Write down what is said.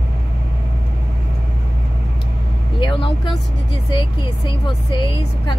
E eu não canso de dizer que sem vocês o canal